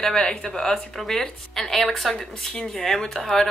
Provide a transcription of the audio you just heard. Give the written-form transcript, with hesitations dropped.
Dat wij dat echt hebben uitgeprobeerd. En eigenlijk zou ik dit misschien geheim moeten houden.